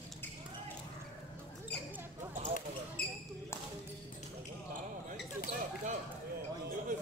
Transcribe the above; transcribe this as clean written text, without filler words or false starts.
打啦，係咪？得。